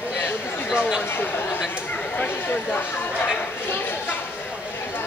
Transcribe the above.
We'll just do bow 1, 2. Pressure swords up.